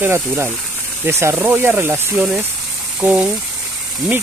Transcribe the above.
Natural desarrolla relaciones con